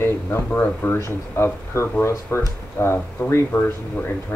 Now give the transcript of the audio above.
A number of versions of Kerberos. First three versions were